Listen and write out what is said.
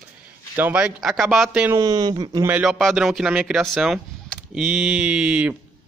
Então vai acabar tendo um melhor padrão aqui na minha criação e.